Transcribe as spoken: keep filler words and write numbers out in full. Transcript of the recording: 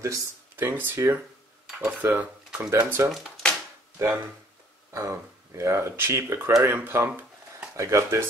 This things here of the condenser. Then um, yeah, a cheap aquarium pump. I got this.